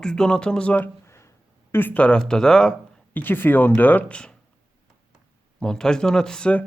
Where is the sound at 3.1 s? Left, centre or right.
Left.